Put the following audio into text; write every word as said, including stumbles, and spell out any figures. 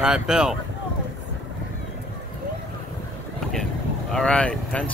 All right, Bill. All right, Penn.